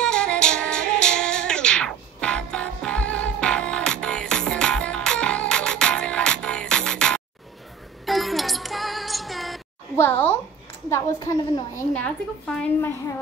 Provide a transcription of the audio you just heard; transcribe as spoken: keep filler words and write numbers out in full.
Okay. Well, that was kind of annoying. Now I have to go find my hair.